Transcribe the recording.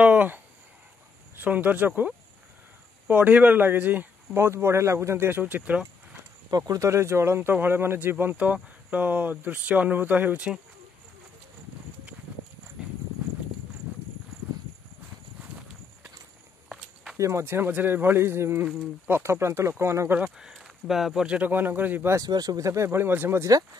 ସୌନ୍ଦର୍ଯ୍ୟକୁ ବଢ଼େଇବାରେ ଲାଗିଛି। ବହୁତ ବଢ଼ିଆ ଲାଗୁଛନ୍ତି ଏସବୁ ଚିତ୍ର। ପ୍ରକୃତରେ ଜ୍ୱଳନ୍ତ ଭଳି, ମାନେ ଜୀବନ୍ତ ଦୃଶ୍ୟ ଅନୁଭୂତ ହେଉଛି। ଇଏ ମଝିରେ ମଝିରେ ଏଭଳି ପଥ ପ୍ରାନ୍ତ ଲୋକମାନଙ୍କର ବା ପର୍ଯ୍ୟଟକମାନଙ୍କର ଯିବା ଆସିବାର ସୁବିଧା ପାଇଁ ଏଭଳି ମଝିରେ ମଝିରେ।